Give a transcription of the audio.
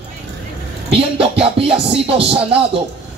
Viendo que había sido sanado.